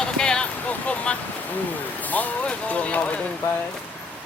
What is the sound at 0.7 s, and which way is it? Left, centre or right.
Speech, left.